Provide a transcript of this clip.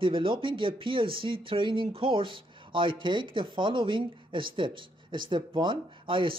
Developing a PLC training course, I take the following steps. Step 1, I